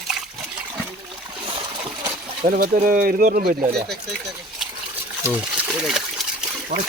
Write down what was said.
അതിന് പത്തൊരു 200-നും പോയിട്ടില്ല അല്ലേ?